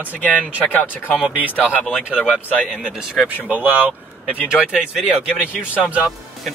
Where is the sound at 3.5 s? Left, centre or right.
Right.